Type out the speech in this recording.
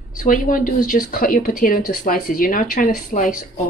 So what you want to do is just cut your potato into slices. You're not trying to slice all